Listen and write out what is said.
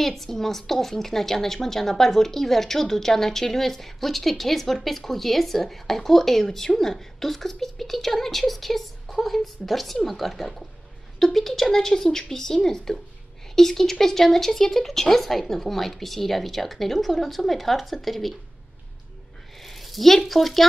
Մեծ իմաստով ինքնաճանաչման ճանապարհ, որ ի վերջո դու ճանաչելու ես ոչ թե քեզ որպես քո եսը, այլ քո էությունը, դու սկզբից պիտի ճանաչես քեզ քո հենց դրսի մակարդակում։ Դու պիտի ճանաչես ինչպիսին ես դու։ Իսկ ինչպես ճանաչես, եթե դու չես հայտնվում այդպիսի իրավիճակներում, որոնցում այդ հարցը տրվի։ Երբ որ